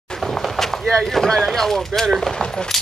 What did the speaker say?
Yeah, you're right. I got one better.